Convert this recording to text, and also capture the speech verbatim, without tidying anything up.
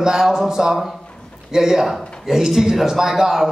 Miles, I'm sorry. Yeah, yeah. Yeah, he's teaching us, my God.